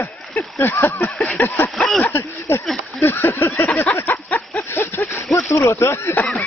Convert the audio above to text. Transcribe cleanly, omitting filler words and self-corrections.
Вот урод, а!